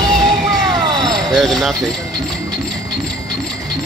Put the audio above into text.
Better than nothing.